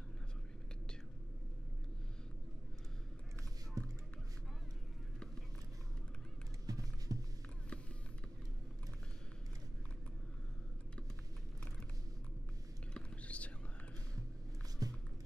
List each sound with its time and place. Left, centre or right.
3.8 s music: right
6.6 s music: right
12.9 s whispering: centre
14.8 s a sound: right